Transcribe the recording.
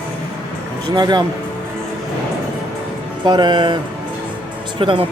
Także nagram parę, sprzedam wam.